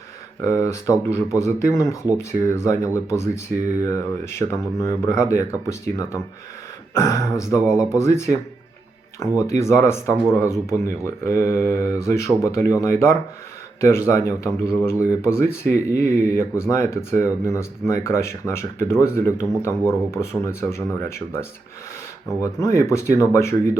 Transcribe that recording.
Став дуже позитивним. Хлопці зайняли позиції ще там одної бригади, яка постійно там здавала позиції. От, і зараз там ворога зупинили. Зайшов батальйон Айдар, теж зайняв там дуже важливі позиції, і, як ви знаєте, це один з найкращих наших підрозділів, тому там ворогу просунутися вже навряд чи вдасться. От. Ну і постійно бачу відео.